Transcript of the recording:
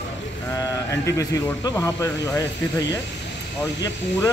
NTPC road पे, वहाँ पर जो है स्थित है ये। और ये पूरे